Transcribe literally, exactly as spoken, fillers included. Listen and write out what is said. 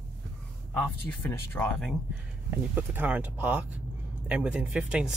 After you finish driving and you put the car into park, and within fifteen